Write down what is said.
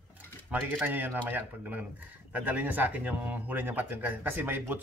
Makikita niyo yan mamaya pag dadalhin niya sa akin yung huli niyang patin kasi may boots.